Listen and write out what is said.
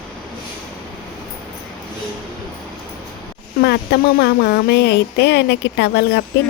మా అత్తమ్మ మా మామయ్య అయితే ఆయనకి టవల్ కప్పి.